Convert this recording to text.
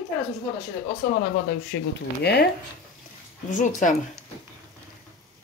I teraz już woda się, osolona woda już się gotuje. Wrzucam.